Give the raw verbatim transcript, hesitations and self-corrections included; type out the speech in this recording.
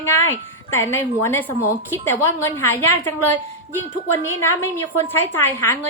ง่าย ๆ แต่ในหัวในสมองคิดแต่ว่าเงินหายากจังเลย ยิ่งทุกวันนี้นะ ไม่มีคนใช้จ่ายหาเงิน